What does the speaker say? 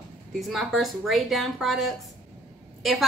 These are my first Raydon products. If I